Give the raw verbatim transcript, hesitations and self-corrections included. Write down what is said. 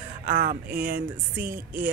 um, and see if